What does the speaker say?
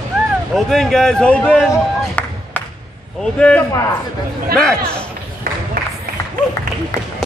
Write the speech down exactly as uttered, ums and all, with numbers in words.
Hold in, guys, hold in. Hold in. Match.